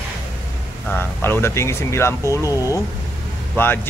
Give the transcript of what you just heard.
Nah, kalau udah tinggi 90 wajib.